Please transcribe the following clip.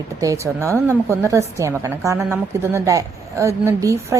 തേച്ചൊന്ന് നമുക്കൊന്ന് റെസ്റ്റ് ചെയ്യാൻ വെക്കണം. കാരണം നമുക്കിതൊന്ന് ഡീപ് ഫ്രൈ.